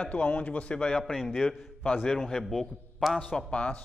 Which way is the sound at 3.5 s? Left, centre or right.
Left.